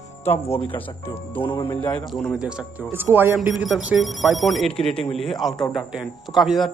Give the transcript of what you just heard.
तो आप वो भी कर सकते हो, दोनों में मिल जाएगा, दोनों में देख सकते हो। इसको IMDb की तरफ से 5.8 की रेटिंग मिली है आउट ऑफ 10, तो काफी ज्यादा।